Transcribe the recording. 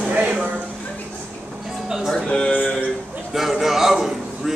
Yeah, you are. As opposed to. Birthday. No, I would really.